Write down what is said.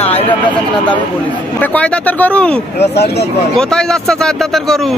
এটা কয় দাঁতের গরু? কোথায় যাচ্ছে চার দাঁতের গরু?